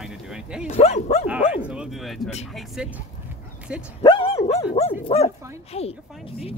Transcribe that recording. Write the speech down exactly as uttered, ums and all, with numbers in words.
To do anything. Hey, he's fine. All right, so we'll do that. Hey, sit. Sit. Sit. You're fine. Hey. You're fine. See?